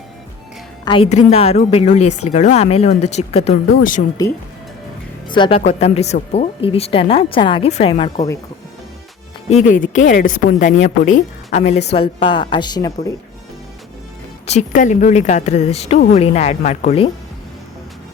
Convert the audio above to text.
5ರಿಂದ 6 ಬೆಳ್ಳುಳ್ಳಿ ಎಸ್ಲುಗಳು, ಆಮೇಲೆ ಒಂದು ಚಿಕ್ಕ ತುಂಡು ಶುಂಠಿ, ಸ್ವಲ್ಪ ಕೊತ್ತಂಬರಿ ಸೊಪ್ಪು, ಇವಿಷ್ಟನ್ನು ಚೆನ್ನಾಗಿ ಫ್ರೈ ಮಾಡ್ಕೋಬೇಕು. ಈಗ ಇದಕ್ಕೆ 2 ಸ್ಪೂನ್ ಧನಿಯಾ ಪುಡಿ, ಆಮೇಲೆ ಸ್ವಲ್ಪ ಅರಿಶಿನ ಪುಡಿ, ಚಿಕ್ಕ ಲಿಂಬೆಹುಳಿ ಗಾತ್ರದಷ್ಟು ಹುಳಿನ ಆ್ಯಡ್ ಮಾಡ್ಕೊಳ್ಳಿ.